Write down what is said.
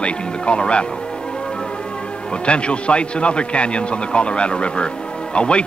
The Colorado. Potential sites in other canyons on the Colorado River await.